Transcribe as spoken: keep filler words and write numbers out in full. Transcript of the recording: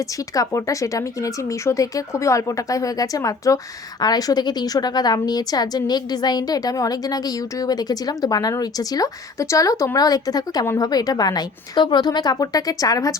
ছিট কাপড়টা সেটা আমি কিনেছি মিশো থেকে, খুবই অল্প টাকায় হয়ে গেছে, মাত্র আড়াইশো থেকে তিনশো টাকা দাম নিয়েছে। আর যে নেক ডিজাইনটা, এটা আমি অনেকদিন আগে ইউটিউবে দেখেছিলাম, তো বানানোর ইচ্ছা ছিল। তো চলো তোমরাও দেখতে থাকো কেমনভাবে এটা বানাই। তো প্রথমে কাপড়টাকে চার ভাঁজ।